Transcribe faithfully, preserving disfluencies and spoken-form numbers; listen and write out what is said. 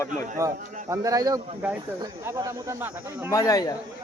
હા, અંદર આવી જાઓ ગાઈસ, મજા આવી જાય.